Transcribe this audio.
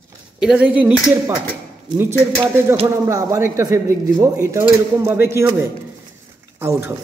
এটার এই যে নিচের পাটে যখন আমরা আবার একটা ফেব্রিক দিব, এটাও এরকমভাবে কি হবে, আউট হবে।